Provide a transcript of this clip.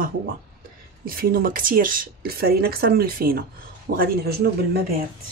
هو الفينو ما كتيرش، الفرينة أكثر من الفينو، وغادي نعجنو بالماء بارد.